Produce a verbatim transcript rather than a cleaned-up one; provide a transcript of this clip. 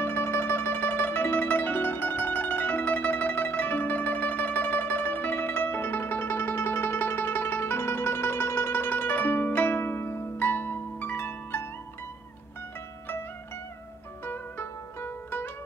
(no speech)